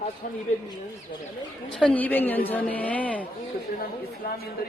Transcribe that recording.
1200년 전에. 1200년 전에. 그때는 이슬람인들이.